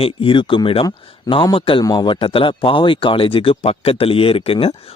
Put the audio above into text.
இருக்கும் இடம் நாமக்கல் மாவட்டத்தில் பாவை காலேஜுக்கு பக்கத்துலேயே இருக்குங்க.